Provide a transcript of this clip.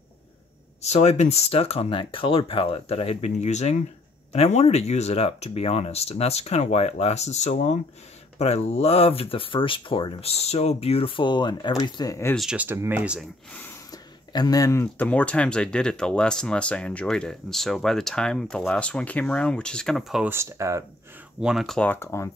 So I've been stuck on that color palette that I had been using, and I wanted to use it up, to be honest, and that's kind of why it lasted so long. But I loved the first pour. It was so beautiful and everything. It was just amazing. And then the more times I did it, the less and less I enjoyed it. And so by the time the last one came around, which is going to post at 1 o'clock on